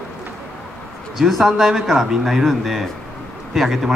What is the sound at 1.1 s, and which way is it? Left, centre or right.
Speech, centre.